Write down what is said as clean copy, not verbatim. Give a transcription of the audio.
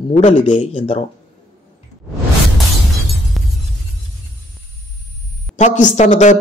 ಮೂಡಲಿದೆ ಎಂದರು. ಪಾಕಿಸ್ತಾನದ